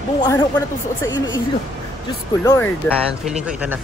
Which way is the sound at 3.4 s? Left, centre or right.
Centre.